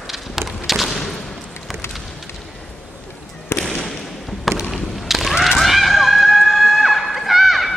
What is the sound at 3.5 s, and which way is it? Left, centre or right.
Fireworks, left.